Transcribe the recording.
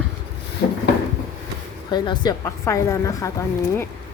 โอเคเราเสียบปลั๊กไฟแล้วนะคะ ตอนนี้